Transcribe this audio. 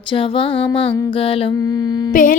చ మంగళం.